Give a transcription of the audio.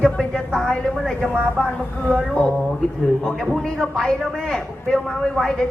จะเป็นจะตายเลยเมื่อไหร่จะมาบ้านมะเกลือลูก อ๋อคิดถึง บอกเดี๋ยวพรุ่งนี้ก็ไปแล้วแม่บอกเบลมาไวๆเดี๋ยว